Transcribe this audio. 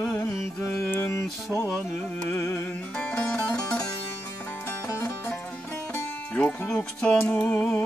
Soğanın. Yokluktan.